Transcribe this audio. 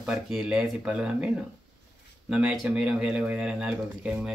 Parquiles y para los a mí no. No me ha hecho, miren, yo le voy a dar en algo, si quieren me